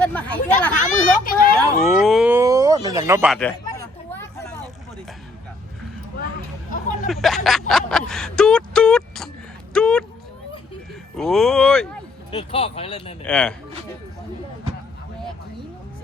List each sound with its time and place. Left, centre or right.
0.0 s speech: centre
0.8 s a sound: left
1.8 s a sound: centre
3.7 s hubbub: centre
7.1 s speech: centre
7.7 s a sound: centre
11.2 s speech: centre
12.3 s speech: centre
13.2 s speech: centre